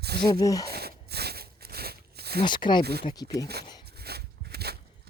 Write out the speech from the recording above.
Żeby nasz kraj był taki piękny.